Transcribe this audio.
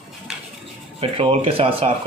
Petrol के साथ साफ़।